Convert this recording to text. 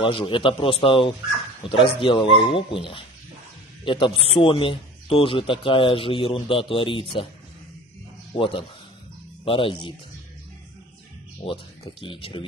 Ложу. Это просто вот разделываю окуня. Это в соме тоже такая же ерунда творится. Вот он, паразит. Вот какие черви.